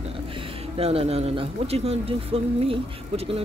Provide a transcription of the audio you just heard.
No, no, no, no, no. What you gonna do for me? What you gonna